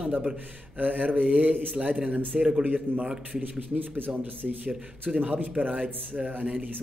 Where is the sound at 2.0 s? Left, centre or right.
Right.